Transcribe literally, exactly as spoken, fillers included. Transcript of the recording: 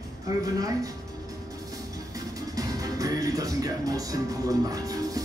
Overnight? Really doesn't get more simple than that.